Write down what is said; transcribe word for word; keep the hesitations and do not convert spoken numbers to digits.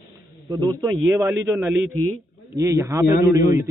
तो दोस्तों ये वाली जो नली थी ये यहाँ पे जुड़ी हुई थी।